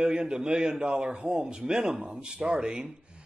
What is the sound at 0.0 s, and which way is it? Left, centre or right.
A man's voice, right.